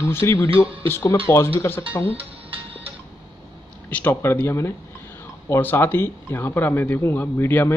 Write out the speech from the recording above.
दूसरी वीडियो, इसको मैं पॉज भी कर सकता हूँ, स्टॉप कर दिया मैंने। और साथ ही यहाँ पर मैं देखूँगा मीडिया में।